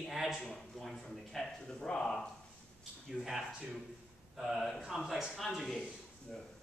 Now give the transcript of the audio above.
Adjoint, going from the ket to the bra, you have to complex conjugate the